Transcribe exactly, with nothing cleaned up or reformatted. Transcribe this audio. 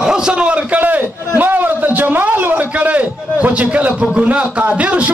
حسن ورکړی، ما ورته جمال ورکړی، خو چې کله په ګناه قادر شو.